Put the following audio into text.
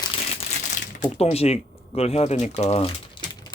복동식을 해야 되니까.